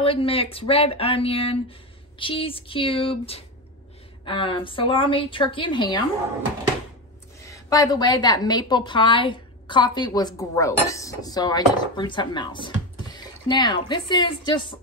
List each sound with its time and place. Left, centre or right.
0.0 s a woman's voice: centre
7.4 s a woman's voice: centre